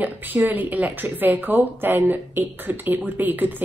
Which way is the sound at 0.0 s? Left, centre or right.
Right.